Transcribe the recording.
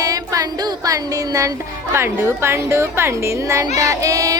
పండు పండిందంట, పండు పండు పండిందంట. ఏం.